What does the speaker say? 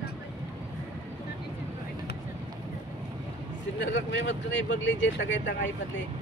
Sinarak may mat kanay bagli jay tagay-tagay patli.